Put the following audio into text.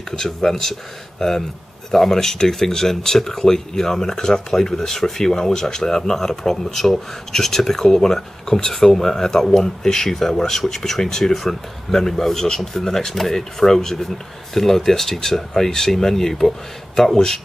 Sequence of events that I managed to do things in. Typically, you know, I mean, because I've played with this for a few hours actually, I've not had a problem at all. It's just typical that when I come to film it, I had that one issue there where I switched between two different memory modes or something. The next minute it froze, it didn't load the SD to IEC menu, but that was